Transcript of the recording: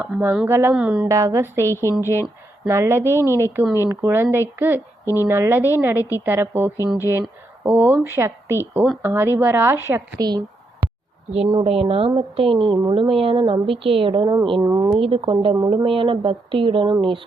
மங்களம் உண்டாக செய்கின்றேன். நல்லதே நினைக்கும் என் குழந்தைக்கு இனி நல்லதே நடத்தி தரப்போகின்றேன். ஓம் சக்தி, ஓம் ஆதிபராசக்தி. என்னுடைய நாமத்தை நீ முழுமையான நம்பிக்கையுடனும் என் மீது கொண்ட முழுமையான பக்தியுடனும் நீ.